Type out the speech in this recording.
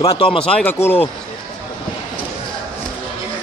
Hyvä Tuomas, aika kuluu.